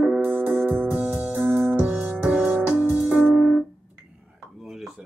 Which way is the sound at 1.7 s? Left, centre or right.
Centre.